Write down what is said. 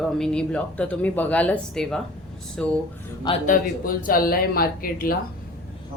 Mini blog, तर तुम्ही बघालच तेव्हा. सो आता विपुल चाललाय मार्केटला.